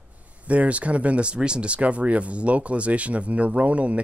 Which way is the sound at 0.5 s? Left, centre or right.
Right.